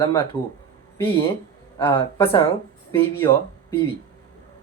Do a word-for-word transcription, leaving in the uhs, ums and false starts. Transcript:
လက်မှတ်ထိုးပြီးရင်အာပိုက်ဆံပေးပြီးတော့ပြီးပြီ။